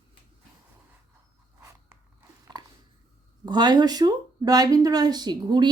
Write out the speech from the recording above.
ঘয় হস্যু ডয়বিন্দু রহস্যি ঘুড়ি।